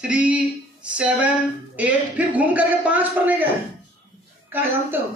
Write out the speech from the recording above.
3 7 8, फिर घूम करके 5 पर नहीं गए। कहा जानते हो?